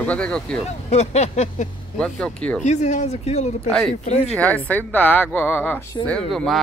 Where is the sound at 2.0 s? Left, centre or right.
Centre.